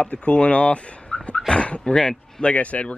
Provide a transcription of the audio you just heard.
The coolant off. We're gonna, like I said, we're